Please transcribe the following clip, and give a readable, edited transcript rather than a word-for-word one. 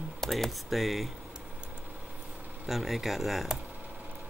txt តាមអីកើតឡើង។